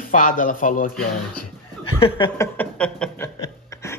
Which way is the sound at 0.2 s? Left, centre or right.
Left.